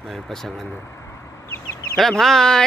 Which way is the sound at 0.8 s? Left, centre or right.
Left.